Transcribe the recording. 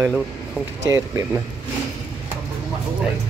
Luôn, không thể chê được điểm này. Đấy.